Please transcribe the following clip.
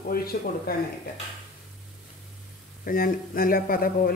ഒഴിച്ചു കൊടുക്കാനായിട്ട്. അപ്പം ഞാൻ നല്ല പത പോലെ.